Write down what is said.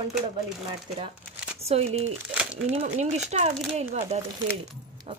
1 to double ಇದು ಮಾಡ್ತೀರಾ. So ಇಲ್ಲಿ ಮಿನಿಮಮ್ ನಿಮ್ಗೆ ಇಷ್ಟ ಆಗಿದೆಯಾ ಇಲ್ವಾ ಅದಾದ್ರು ಹೇಳಿ.